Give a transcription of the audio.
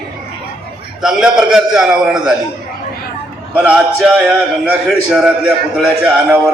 चांगल्या प्रकारचे अनावरण झाली, पण आजच्या या गंगाखेड शहरातल्या पुतळ्याच्या अनावरण.